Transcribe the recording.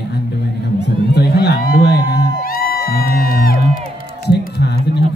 อันด้วยนะครับผมสวัสดีสวัสดีข้างหลังด้วยนะฮะ เช็คขาใช่ไหมครับ